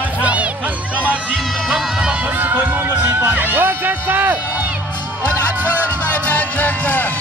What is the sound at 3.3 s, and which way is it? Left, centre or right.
Speech, right.